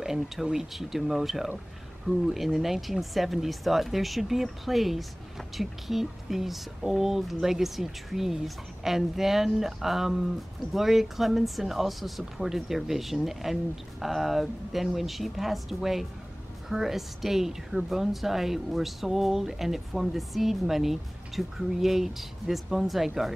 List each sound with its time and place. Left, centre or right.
0.0 s speech: centre